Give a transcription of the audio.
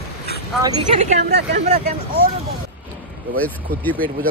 आगे क्या camera camera camera और तो भाई खुद की पेट पूजा।